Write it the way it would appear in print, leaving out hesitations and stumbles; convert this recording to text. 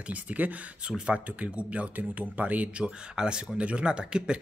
Statistiche sul fatto che il Gubbio ha ottenuto un pareggio alla seconda giornata, che per